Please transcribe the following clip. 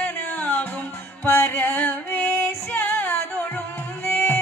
പരവേശ തൊഴുന്നേ.